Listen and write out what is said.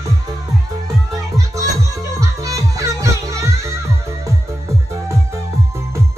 Mời các cô chú bác lên sàn nhảy nào.